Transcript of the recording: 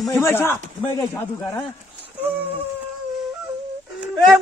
یِمے چھا؟ یِمے گٔے جادوٗگر، ہاں؟ اے۔